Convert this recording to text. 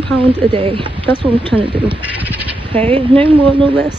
Pound a day. That's what I'm trying to do. Okay, no more, no less.